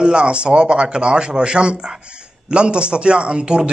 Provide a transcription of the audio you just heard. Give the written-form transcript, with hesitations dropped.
ولع صوابعك العشرة شمع، لن تستطيع أن ترضي.